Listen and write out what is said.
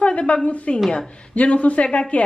Fazer baguncinha, de não sossegar.